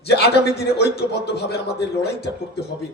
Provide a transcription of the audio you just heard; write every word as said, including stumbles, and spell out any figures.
যে আগামী দিনে ঐক্যবদ্ধভাবে আমাদের লড়াইটা করতে হবে।